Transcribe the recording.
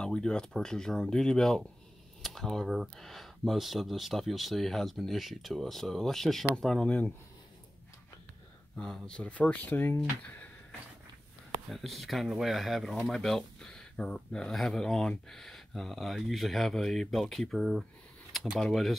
We do have to purchase our own duty belt. However, most of the stuff you'll see has been issued to us. So let's just jump right on in. So the first thing, and this is kind of the way I have it on my belt, or I have it on. I usually have a belt keeper. By the way, this